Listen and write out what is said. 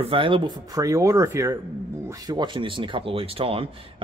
Available for pre-order if you're watching this in a couple of weeks' time.